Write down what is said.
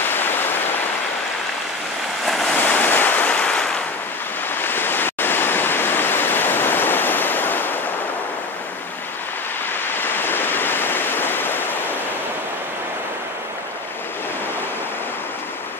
(no speech)